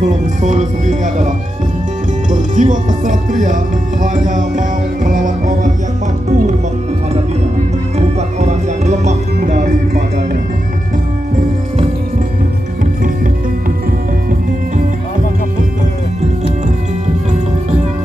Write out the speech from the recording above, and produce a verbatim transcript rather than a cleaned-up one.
Filosofi ini adalah berjiwa kesatria hanya mau melawan orang yang mampu menghadapinya, bukan orang yang lemah daripadanya.